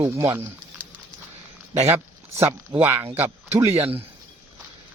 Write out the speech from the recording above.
ลูกหม่อน นะครับ สับหว่างกับทุเรียน